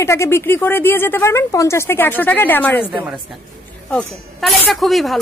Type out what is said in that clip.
এটাকে বিক্রি করে দিয়ে যেতে পারবেন 50 থেকে 100 টাকা ড্যামারেজ দিয়ে। ওকে, তাহলে এটা খুবই ভালো।